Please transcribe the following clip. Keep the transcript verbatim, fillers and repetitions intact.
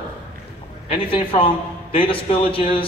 Anything from data spillages,